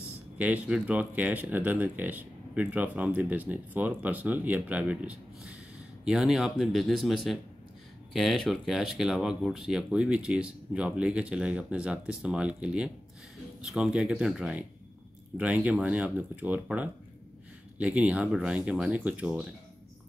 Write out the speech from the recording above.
Cash withdraw, cash other than cash withdraw from the business for personal या private use. यानी आपने business में से कैश और कैश के अलावा गुड्स या कोई भी चीज़ जो आप लेके चले गए अपने ज़ाती इस्तेमाल के लिए, उसको हम क्या कहते हैं? ड्राइंग। ड्राइंग के माने आपने कुछ और पढ़ा, लेकिन यहाँ पर ड्राइंग के माने कुछ और हैं।